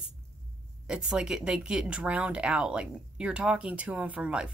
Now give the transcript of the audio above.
It's like they get drowned out. Like you're talking to them from like